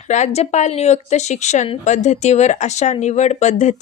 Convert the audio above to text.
राज्यपाल नियुक्त शिक्षण पद्धतीवर अशा निवड पद्धती.